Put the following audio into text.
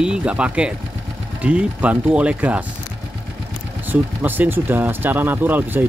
Nggak pakai dibantu oleh gas. Mesin sudah secara natural bisa.